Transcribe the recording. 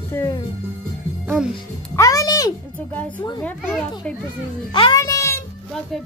There. Evelyn! And so guys, we're gonna play rock, paper, scissors. Evelyn! Rock, paper,